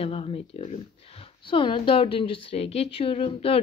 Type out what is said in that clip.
Devam ediyorum. Sonra dördüncü sıraya geçiyorum.